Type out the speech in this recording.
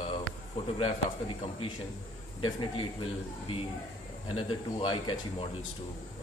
Photographed after the completion, definitely it will be another two eye-catchy models to